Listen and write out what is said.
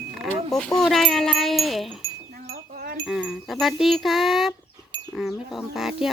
โกโก้ได้อะไร นั่งรอก่อน สวัสดีครับ แม่ทองพาเที่ยว